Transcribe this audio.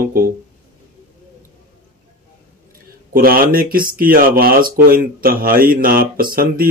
को। कुरान ने किसकी आवाज को इंतहाई नापसंदी?